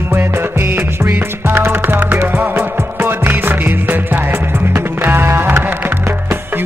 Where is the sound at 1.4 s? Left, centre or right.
Right.